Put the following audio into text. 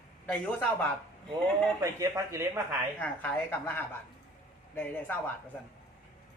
ได้อยู่20 บาท โอ้ไปเก็บผักขี้เหล็กมาขาย ขายกำละ5 บาท ได้20 บาทว่าซั่น